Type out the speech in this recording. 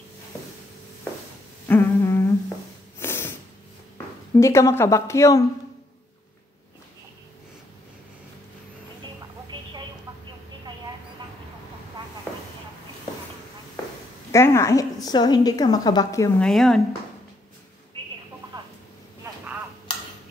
Hindi ka makabakyum. Hindi, okay siya yung vacuum, di kaya ano lang itong saksakan, mahirap na yung saksakan. Kaya nga, so hindi ka makabakyum ngayon. Hindi ako maka.